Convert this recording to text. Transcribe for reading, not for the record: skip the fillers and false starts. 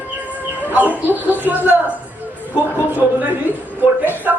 अहो, खूप खूप शोधलं, खूप खूप शोधूनही कोठेच.